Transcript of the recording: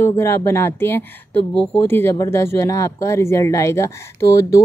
अगर आप बनाते हैं तो बहुत ही ज़बरदस्त जो है ना आपका रिज़ल्ट आएगा। तो दो।